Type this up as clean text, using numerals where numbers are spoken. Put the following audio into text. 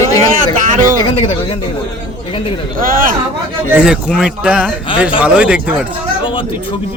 এখান থেকে দেখো, এখান থেকে দেখো, এখান থেকে দেখো। এই যে কুমিরটা বেশ ভালোই দেখতে পাচ্ছি।